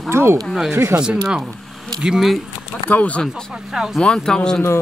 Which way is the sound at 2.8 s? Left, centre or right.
Left.